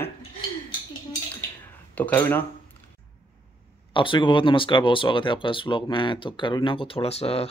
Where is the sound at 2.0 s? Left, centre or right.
Centre.